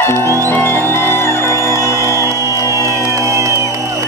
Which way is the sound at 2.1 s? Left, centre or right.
Right.